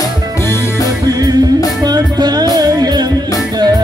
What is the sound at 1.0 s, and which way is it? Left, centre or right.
Music, right.